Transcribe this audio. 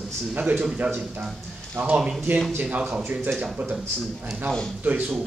式，那个就比较简单。然后明天检讨考卷再讲不等式，哎，那我们对数。